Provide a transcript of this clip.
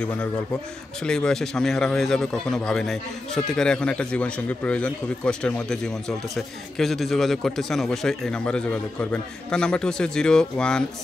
জীবনের গল্প। আসলে এই বয়সে স্বামী হারা হয়ে যাবে কখনো ভাবে নাই। সত্যিকারে এখন একটা জীবনসঙ্গী প্রয়োজন, খুবই কষ্টের মধ্যে জীবন চলতেছে। কেউ যদি যোগাযোগ করতে চান অবশ্যই এই নাম্বারে যোগাযোগ করবেন। তার নাম্বারটি হচ্ছে 01।